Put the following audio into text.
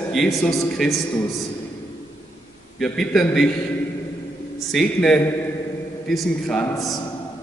Jesus Christus, wir bitten dich, segne diesen Kranz.